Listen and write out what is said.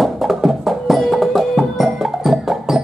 (no speech)